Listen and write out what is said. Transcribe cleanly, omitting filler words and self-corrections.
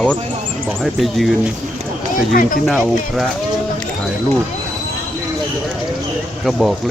บอกให้ไปยืนที่หน้าองค์พระ ถ่ายรูป ก็บอก